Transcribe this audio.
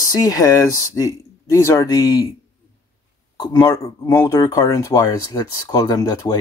C has these are the motor current wires, let's call them that way.